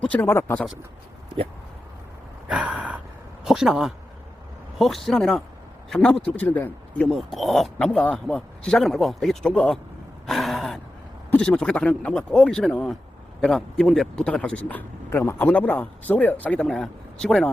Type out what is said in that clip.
붙이는 것마다 다 살았습니다. 예. 야, 혹시나 내가 향나무 붙이는데 이거 뭐 꼭 나무가 뭐 시작은 말고 되게 좋은 거, 붙이시면 좋겠다 하는 나무가 꼭 있으면은 내가 이분들 부탁을 할 수 있습니다. 그러면 아무 나무나 서울에 살기 때문에 시골에는.